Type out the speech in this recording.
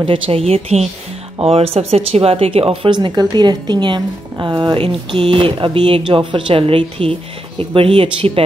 मुझे चाहिए थी। और सबसे अच्छी बात है कि ऑफ़र्स निकलती रहती हैं। इनकी अभी एक जो ऑफ़र चल रही थी, एक बड़ी अच्छी।